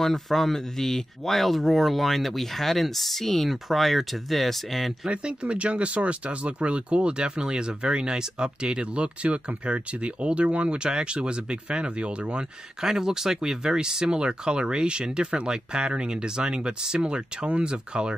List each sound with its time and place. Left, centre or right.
0.0 s speech: centre
5.0 s speech: right
12.8 s speech: centre